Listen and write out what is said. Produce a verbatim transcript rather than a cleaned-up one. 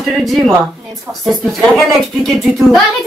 Je te le dis, moi. N'importe T'expliquerai rien à expliquer du tout. Bah, arrêtez.